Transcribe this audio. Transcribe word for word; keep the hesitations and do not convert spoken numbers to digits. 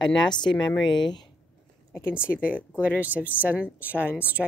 A nasty memory. I can see the glitters of sunshine striking.